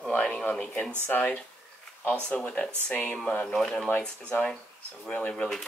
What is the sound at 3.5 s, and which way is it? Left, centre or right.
Speech, centre.